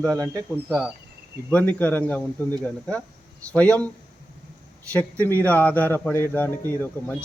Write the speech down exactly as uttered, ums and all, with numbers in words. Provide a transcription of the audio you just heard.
పొందాలంటే కొంత ఇబ్బందికరంగా ఉంటుంది కనుక స్వయం శక్తి మీద ఆధారపడేదానికి ఇది ఒక మంచి.